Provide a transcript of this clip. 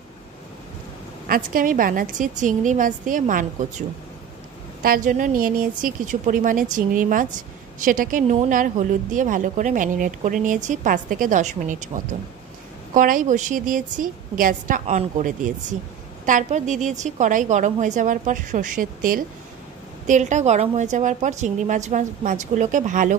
আজকে আমি বানাচ্ছি চিংড়ি মাছ দিয়ে মানকচু। তার জন্য নিয়ে নিয়েছি কিছু পরিমাণে চিংড়ি মাছ, সেটাকে নুন আর হলুদ দিয়ে ভালো করে ম্যারিনেট করে নিয়েছি 5 থেকে 10 মিনিট মতো। কড়াই বসিয়ে দিয়েছি, গ্যাসটা অন করে দিয়েছি। তারপর দিয়ে দিয়েছি কড়াই গরম হয়ে যাওয়ার পর সর্ষের তেল। তেলটা গরম হয়ে যাওয়ার পর চিংড়ি মাছগুলোকে ভালো